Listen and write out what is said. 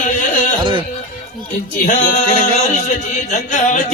અરે. ચિહર.